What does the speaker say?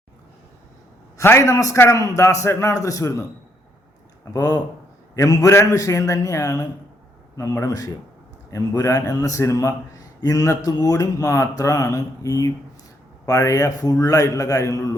Hi, നമസ്കാരം. ദാസേട്ടനാണ് തൃശ്ശൂരിൽ നിന്ന്. അപ്പോൾ എമ്പുരാൻ വിഷയം തന്നെയാണ് നമ്മുടെ വിഷയം. എമ്പുരാൻ എന്ന സിനിമ ഇന്നത്തും കൂടി മാത്രമാണ് ഈ പഴയ ഫുള്ളായിട്ടുള്ള കാര്യങ്ങളുള്ളൂ.